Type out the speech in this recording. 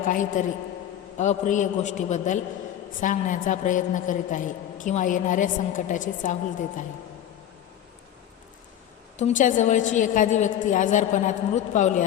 काहीतरी अप्रिय गोष्टीबद्दल सांगण्याचा प्रयत्न करीत आहे किंवा येणाऱ्या संकटाची चाहूल देत आहे. तुमच्या जवळची एखादी व्यक्ती आजारपणात मृत पावली.